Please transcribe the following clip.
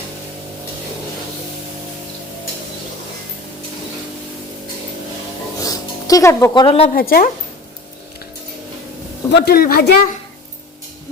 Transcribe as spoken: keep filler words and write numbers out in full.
কি কাটবো? করলা ভাজা, পটল ভাজা।